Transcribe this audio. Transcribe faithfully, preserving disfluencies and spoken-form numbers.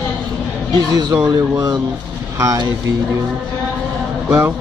This is only one high video. Well,